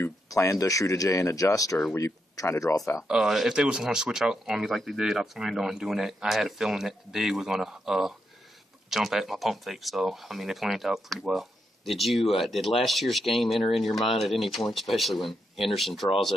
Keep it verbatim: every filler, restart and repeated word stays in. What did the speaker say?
You plan to shoot a J and adjust, or were you trying to draw a foul? Uh, if they was going to switch out on me like they did, I planned on doing that. I had a feeling that the big was going to uh, jump at my pump fake, so, I mean, it planned out pretty well. Did you, uh, did last year's game enter in your mind at any point, especially when Henderson draws